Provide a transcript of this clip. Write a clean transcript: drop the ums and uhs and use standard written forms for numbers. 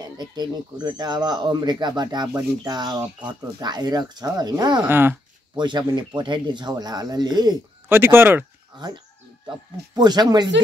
त्यही कुरो त अब अमेरिकाबाट पनि त अब फोटो त आइरहेको छ होइन, पैसा पनि पठाइदिएछ होला अलिअलि। कति करोड? होइन, पैसा मैले।